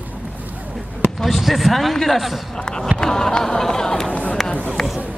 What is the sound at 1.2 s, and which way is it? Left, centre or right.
A man's voice, centre.